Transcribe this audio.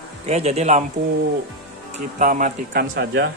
Oke, jadi lampu kita matikan saja.